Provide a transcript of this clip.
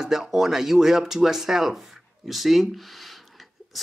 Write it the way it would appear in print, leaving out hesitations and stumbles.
The owner, you helped yourself. You see?